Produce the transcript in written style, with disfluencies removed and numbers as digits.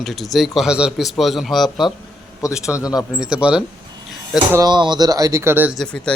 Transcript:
যেই কয় হাজার পিস প্রয়োজন হয় আপনার প্রতিষ্ঠানের জন্য আপনি নিতে পারেন। এছাড়াও আমাদের আইডি কার্ডের যে ফিতা।